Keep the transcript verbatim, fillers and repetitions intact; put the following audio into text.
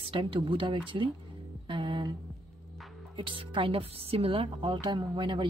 Time to boot up actually, and it's kind of similar all time whenever.